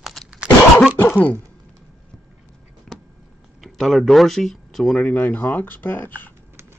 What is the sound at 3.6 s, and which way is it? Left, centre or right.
Speech, centre.